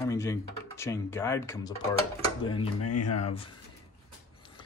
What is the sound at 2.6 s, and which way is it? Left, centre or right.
Speech, left.